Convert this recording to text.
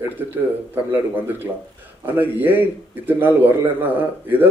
எடுத்துட்டு தமிழ்நாடு வந்திருக்கலாம். ஆனா ஏன் இத்தனை நாள் வரலன்னா ஏதாவது.